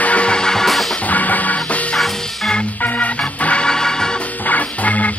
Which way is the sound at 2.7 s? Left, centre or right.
Left.